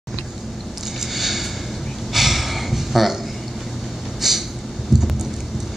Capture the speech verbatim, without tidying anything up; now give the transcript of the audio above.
All right.